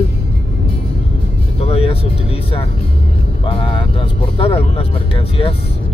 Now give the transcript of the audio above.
Que todavía se utiliza para transportar algunas mercancías.